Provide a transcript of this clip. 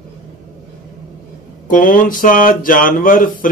कौन सा जानवर?